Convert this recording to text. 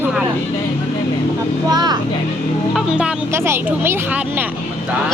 ครับว่า ถ้าผมทำกระแสยูทูบไม่ทันน่ะ ได้